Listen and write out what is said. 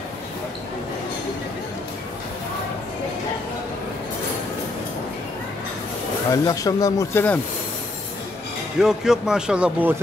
Hayırlı akşamlar muhterem. Yok yok maşallah bu otel.